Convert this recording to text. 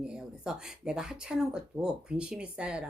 그래서 내가 하찮은 것도 근심이 쌓여라.